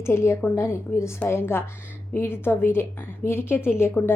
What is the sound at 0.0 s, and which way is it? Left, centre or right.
A woman's voice, left.